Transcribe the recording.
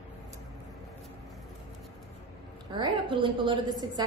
All right, I'll put a link below to this exact